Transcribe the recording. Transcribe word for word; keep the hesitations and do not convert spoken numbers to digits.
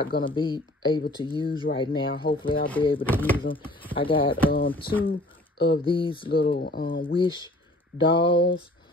Gonna be able to use right now. Hopefully I'll be able to use them. I got um two of these little um, Wish dolls.